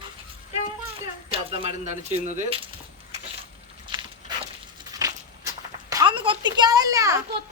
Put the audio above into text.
എന്താണ് ചെയ്യുന്നത്? അന്ന് കൊത്തിക്കാതല്ല.